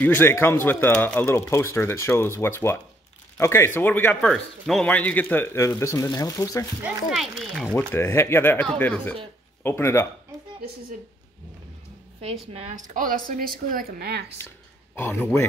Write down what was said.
Usually it comes with a little poster that shows what's what. Okay, so what do we got first? Nolan, why don't you get the... This one didn't have a poster? This might be it. Oh, what the heck? Yeah, I think that is it. Open it up. Is it? This is a face mask. Oh, that's basically like a mask. Oh, no way.